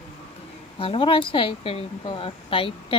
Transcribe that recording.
പല പ്രാവശ്യമായി കഴിയുമ്പോൾ ടൈറ്റ്.